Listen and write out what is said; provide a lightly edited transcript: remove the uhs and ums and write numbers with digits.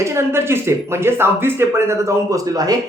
त्याच्यानंतरची स्टेप म्हणजे 6वी स्टेप पर्यंत आता जाऊन पोहोचलेलो आहे.